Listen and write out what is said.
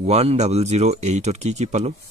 1008ত কি কি পালোঁ?